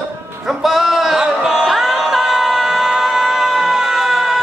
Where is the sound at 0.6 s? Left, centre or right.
Centre.